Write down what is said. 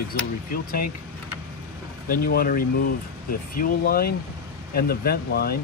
Auxiliary fuel tank. Then you want to remove the fuel line and the vent line.